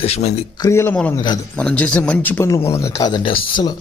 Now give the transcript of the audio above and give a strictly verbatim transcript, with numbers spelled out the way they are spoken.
ప్రత్యక్షమైంది. క్రియల మూలంగా కాదు, మనం చేసే మంచి పనుల మూలంగా కాదండి అస్సలు.